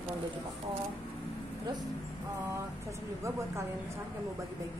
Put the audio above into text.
Baju koko. Terus cocok juga buat kalian misalnya kayak mau bagi-bagi.